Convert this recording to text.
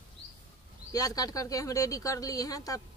प्याज काट करके हम रेडी कर लिए हैं। तब।